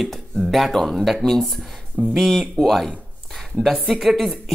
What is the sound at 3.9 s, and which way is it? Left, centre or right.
Speech, centre.